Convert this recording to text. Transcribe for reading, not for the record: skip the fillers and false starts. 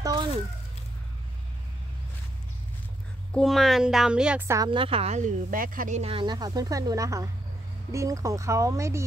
ต้น กุมารดำเรียกทรัพย์นะคะ หรือแบ็คคาร์ดินานะคะ เพื่อนๆดูนะคะ ดินของเขาไม่ดี